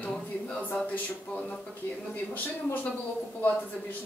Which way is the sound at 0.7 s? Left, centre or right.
Centre.